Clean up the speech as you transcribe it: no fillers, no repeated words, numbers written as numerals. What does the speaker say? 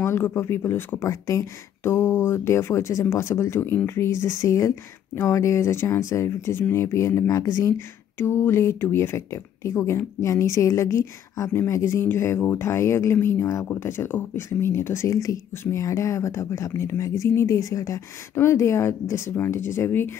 Group of people उसको पढ़ते हैं, तो therefore it is impossible to increase the sale और there is a chance advertisement appear in the magazine too late to be effective. ठीक हो गया ना? यानी सेल लगी, आपने मैगज़ीन जो है वो उठाई अगले महीने और आपको पता चला, ओह, पिछले महीने तो सेल थी, उसमें ऐड आया हुआ था, बट आपने तो मैगज़ीन ही देर से हटाया। तो मतलब there are disadvantages every।